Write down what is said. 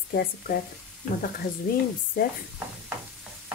كاس هكاك، مذاقها زوين بزاف.